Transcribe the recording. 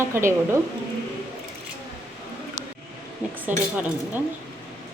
ಕಡೆಯೋಡು mixer ಪಾಡೊಂದು.